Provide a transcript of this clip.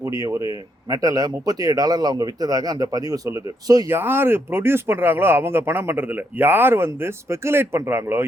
கூடிய ஒரு மெட்டலை $37 அவங்க வித்ததாக அந்த பதிவு சொல்லுது. ஸோ யார் ப்ரொடியூஸ் பண்றாங்களோ அவங்க பணம் பண்றது இல்லை, யார் வந்து ஸ்பெகுலேட் பண்றாங்களோ,